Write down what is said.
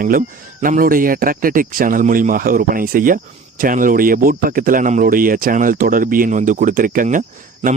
நம்மளுடைய Tractor Tech channel மூலியமாக விற்பனை செய்ய சேனலுடைய போர்ட் பக்கத்தில் நம்மளுடைய சேனல் தொடர்பு எண் வந்து கொடுத்துருக்கங்க.